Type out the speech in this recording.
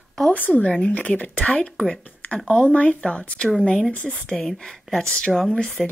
Also learning to keep a tight grip on all my thoughts to remain and sustain that strong resilience.